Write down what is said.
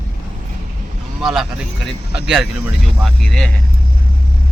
Ambala કરીબ કરીબ 11 kilometre જેવું બાકી રહે છે.